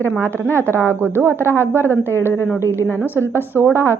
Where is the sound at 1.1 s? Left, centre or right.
Right.